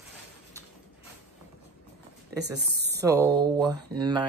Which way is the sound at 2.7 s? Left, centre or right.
Right.